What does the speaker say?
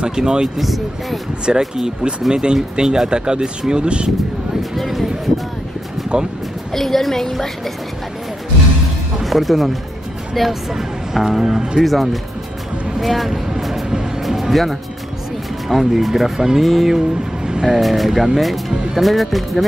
Aqui noite? Sim, tem. Será que a polícia também tem atacado esses miúdos? Não, eles dormem aqui embaixo. Como? Eles dormem aí embaixo dessas cadeiras. Qual é o teu nome? Delson. Ah, vives aonde? Viana. Viana? Sim. Onde? Grafanil, Gamé. Também já tem Gamé.